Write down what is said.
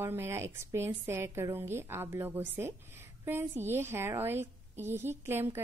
और मेरा experience share करूंगी आप लोगों से। फ्रेंड्स, ये हेयर ऑयल यही क्लेम।